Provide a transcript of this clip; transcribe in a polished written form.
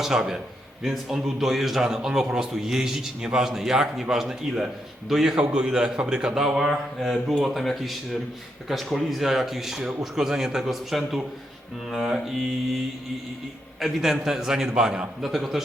Warszawie. Więc on był dojeżdżany, on miał po prostu jeździć, nieważne jak, nieważne ile. Dojechał go, ile fabryka dała, było tam jakaś kolizja, jakieś uszkodzenie tego sprzętu i ewidentne zaniedbania. Dlatego też